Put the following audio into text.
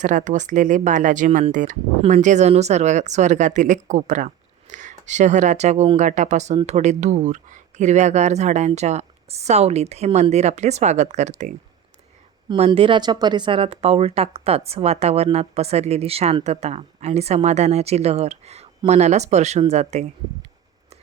परिसरात वसलेले बालाजी मंदिर म्हणजे जणू स्वर्गातील एक कोपरा. शहराच्या गोंगाटापासून थोडे दूर हिरव्यागार झाडांच्या सावलीत हे मंदिर आपले स्वागत करते. मंदिराच्या परिसरात पाऊल टाकताच वातावरणात पसरलेली शांतता आणि समाधानाची लहर मनाला स्पर्शून जाते.